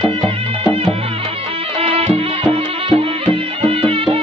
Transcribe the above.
(no speech)